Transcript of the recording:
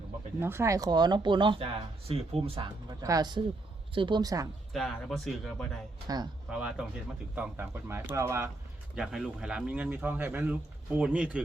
บ่เป็น เนาะค่ายขอเนาะปู่เนาะ จ้าซื้อภูมิสางพระเจ้า ค่ะซื้อพุ่มสั่ง จ้าแล้วบ่ซื้อก็บ่ได้ ค่ะ เพราะว่าต้องเฮ็ดมันถูกต้องตามกฎหมายเพื่อว่าอยากให้ลูกให้หลานมีเงินมีทองให้แม่นปูนมีถือ